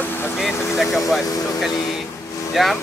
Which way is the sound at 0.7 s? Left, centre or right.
Centre.